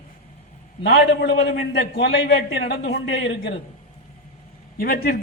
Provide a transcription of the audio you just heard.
நாடு முழுவதும் இந்த கொலை வேட்டை நடந்து கொண்டே இருக்கிறது. இவற்றிற்கு